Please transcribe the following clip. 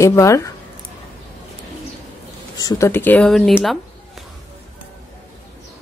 এবার সুতাটিকে এভাবে নিলাম।